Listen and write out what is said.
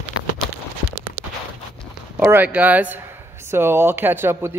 All right, guys, so I'll catch up with you.